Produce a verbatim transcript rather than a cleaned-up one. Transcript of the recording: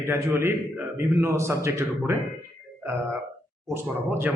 Gradually বিভিন্ন সাবজেক্টের উপরে কোর্স করাবো, যেমন।